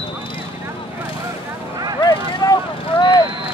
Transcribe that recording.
Ray, get open, Ray!